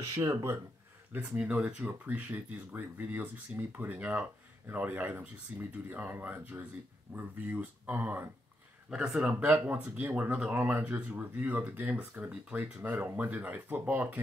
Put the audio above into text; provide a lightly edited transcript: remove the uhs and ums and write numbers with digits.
Share button lets me know that you appreciate these great videos you see me putting out and all the items you see me do the online jersey reviews on. Like I said, I'm back once again with another online jersey review of the game that's going to be played tonight on Monday Night Football.